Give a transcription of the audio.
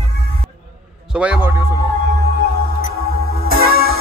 सो भाई अब ऑडियो सुनो।